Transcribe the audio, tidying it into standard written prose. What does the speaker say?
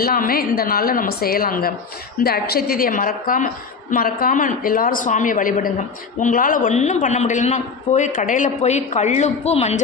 எல்லாமே இந்த நாளில் நம்ம செய்யலாங்க. இந்த அட்சய திதியை மறக்காமல் எல்லாரும் சுவாமியை வழிபடுங்க. உங்களால் ஒன்றும் பண்ண முடியலன்னா போய் கடையில் போய் கல்லுப்பு மஞ்சள்.